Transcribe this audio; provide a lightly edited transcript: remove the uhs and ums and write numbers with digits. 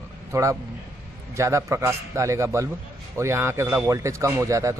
थोड़ा ज़्यादा प्रकाश डालेगा बल्ब और यहाँ आके थोड़ा वोल्टेज कम हो जाता है।